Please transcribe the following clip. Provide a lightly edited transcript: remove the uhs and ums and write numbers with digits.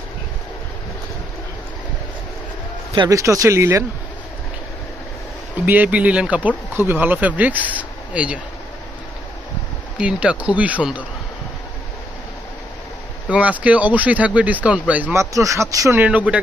ফ্যাব্রিক্সটা হচ্ছে linen, VIP linen কাপড়, খুবই ভালো ফ্যাব্রিক্স। এই যে প্রিন্টটা খুবই সুন্দর এবং আজকে অবশ্যই থাকবে ডিসকাউন্ট প্রাইস মাত্র 799 টাকা।